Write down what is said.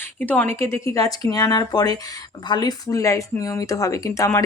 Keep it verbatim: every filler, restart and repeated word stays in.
কিন্তু অনেকে দেখি গাছ কিনে আনার পরে ভালোই ফুল দেয় নিয়মিতভাবে, কিন্তু আমার।